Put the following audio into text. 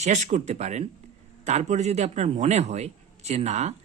শেষ করতে পারেন, তারপরে যদি আপনার মনে হয় যে না,